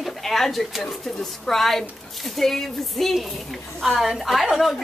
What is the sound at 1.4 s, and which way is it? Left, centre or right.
A woman's voice, centre.